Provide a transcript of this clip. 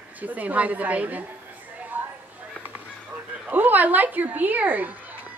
She's saying hi to the baby. Ooh, I like your beard.